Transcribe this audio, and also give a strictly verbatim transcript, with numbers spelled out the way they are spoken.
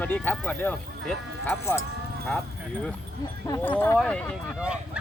วัสดีครับก่อนเร็วเพชรครับก่อนครับ โอ้ยเองนี่เนาะ